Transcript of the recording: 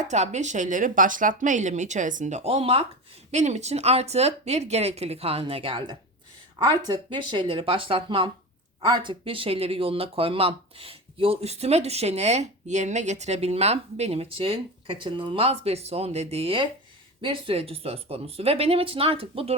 Hatta bir şeyleri başlatma eylemi içerisinde olmak benim için artık bir gereklilik haline geldi. Artık bir şeyleri başlatmam, artık bir şeyleri yoluna koymam, yol üstüme düşeni yerine getirebilmem benim için kaçınılmaz bir son dediği bir süreci söz konusu. Ve benim için artık bu durum